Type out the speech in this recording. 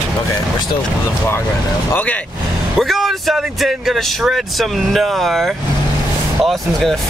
Okay, we're still in the vlog right now. Okay, we're going to Southington, gonna shred some gnar. Austin's gonna